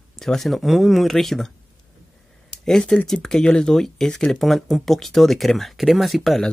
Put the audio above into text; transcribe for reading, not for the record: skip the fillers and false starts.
Se va haciendo muy muy rígido. Este, el tip que yo les doy es que le pongan un poquito de crema. Crema así para las